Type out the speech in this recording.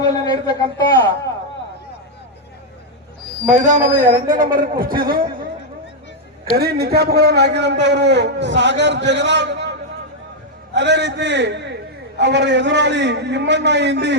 ನೀಡ್ತಕ್ಕಂತ ಮೈದಾನದ ಎರಡನೇ ನಂಬರ್ ಕುಸ್ತಿದು. ಕರಿ ನಿಕ್ಯಾಪುಗಳನ್ನು ಹಾಕಿದಂತವರು ಸಾಗರ್ ಜಗದಾಳ್. ಅದೇ ರೀತಿ ಅವರ ಎದುರಾಳಿ ಇಮ್ಮಣ್ಣ ಹಿಂದಿ.